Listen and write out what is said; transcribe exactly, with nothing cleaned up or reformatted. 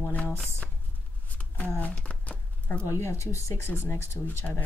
Else. Uh, Virgo, you have two sixes next to each other.